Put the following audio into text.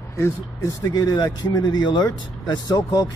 Is instigated at Community Alert, that so-called.